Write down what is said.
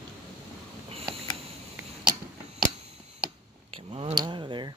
Come on out of there.